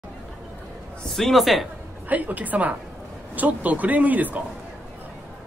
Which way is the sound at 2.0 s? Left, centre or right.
Right.